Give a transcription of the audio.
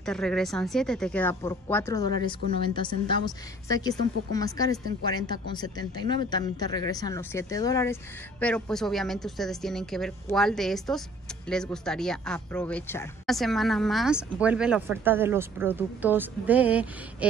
Te regresan 7, te queda por $4.90. Esta aquí está un poco más cara, está en 40.79, también te regresan los $7, pero pues obviamente ustedes tienen que ver cuál de estos les gustaría aprovechar. Una semana más vuelve la oferta de los productos de